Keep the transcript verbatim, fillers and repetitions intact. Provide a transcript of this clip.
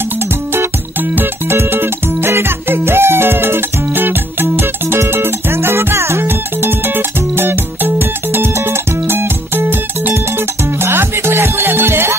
Katika. Changamuka. Wapi kule kule kule.